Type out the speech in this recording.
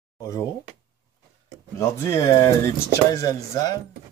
Bonjour. Aujourd'hui, les petites chaises Alzal.